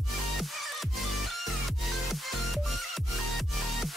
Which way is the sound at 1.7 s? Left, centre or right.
Centre.